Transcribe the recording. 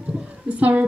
Sir.